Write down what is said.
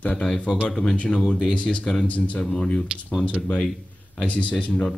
that I forgot to mention about the ACS current sensor module sponsored by icstation.com.